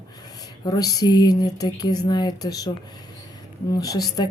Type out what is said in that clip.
Розсіяні такі, знаєте, що, ну, щось таке.